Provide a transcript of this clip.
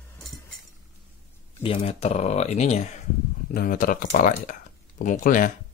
Diameter ininya, diameter kepala ya, pemukulnya.